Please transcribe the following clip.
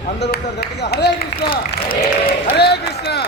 అందరూ ఒకసారి గట్టిగా హరే కృష్ణ, హరే కృష్ణ.